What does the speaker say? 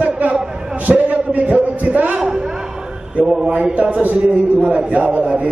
श्रेय तुम्ही घेऊ इच्छिता तेव्हा वाईटाचं श्रेयही तुम्हाला घ्यावं लागेल.